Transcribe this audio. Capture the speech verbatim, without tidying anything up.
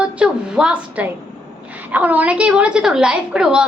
হচ্ছে watch time. এখন অনেকেই বলেছে তো লাইভ করে।